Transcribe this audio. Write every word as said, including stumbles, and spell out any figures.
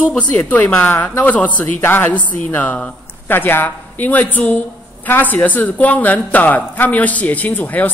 猪不是也对吗？那为什么此题答案还是 C 呢？大家，因为猪它写的是光能等，它没有写清楚还有。